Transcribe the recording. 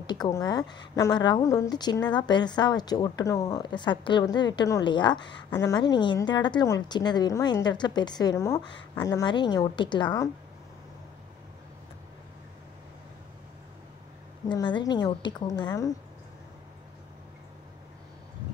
ஒட்டிக்கோங்க. நம்ம ரவுண்ட் வந்து சின்னதாக பெருசாக வச்சு ஒட்டணும், சர்க்கிள் வந்து வெட்டணும் இல்லையா, அந்த மாதிரி நீங்கள் எந்த இடத்துல உங்களுக்கு சின்னது வேணுமோ எந்த இடத்துல பெருசு வேணுமோ அந்த மாதிரி நீங்கள் ஒட்டிக்கலாம். இந்த மாதிரி நீங்கள் ஒட்டிக்கோங்க.